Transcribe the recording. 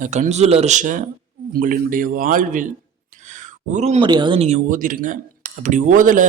இந்த கன்சுல் அர்ஷை உங்களினுடைய வாழ்வில் ஒரு முறையாவது நீங்கள் ஓதிருங்க. அப்படி ஓதலை.